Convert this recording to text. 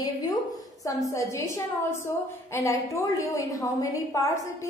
Gave you some suggestion also, and I told you in how many parts it